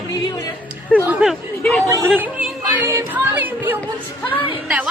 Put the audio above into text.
รีวิวเนี่ย โอ้ยพี่พ่อรีวิวมันใช่ แต่ว่า